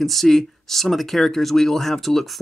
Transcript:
Can see some of the characters we will have to look for.